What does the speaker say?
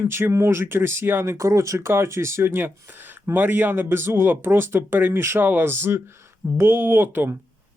Чим можуть росіяни. Коротше кажучи, сьогодні Мар'яна Безугла просто перемішала з болотом.